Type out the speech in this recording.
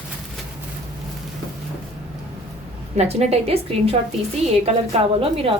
నచ్చినట్టయితే screen shot తీసి ఏ colour కావాలో మీరు ఆ